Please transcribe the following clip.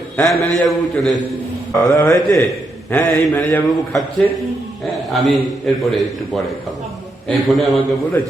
হ্যাঁ ম্যানেজারবাবু চলে এসছে, খাওয়া দাওয়া হয়েছে, হ্যাঁ এই ম্যানেজারবাবু খাচ্ছে, হ্যাঁ আমি এরপরে একটু পরে খাবো, এই ফোনে আমাকে বলেছে।